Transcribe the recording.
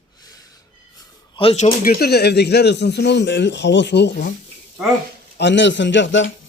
Hadi çabuk götür de evdekiler ısınsın oğlum. Hava soğuk lan. Ha? Anne ısınacak da.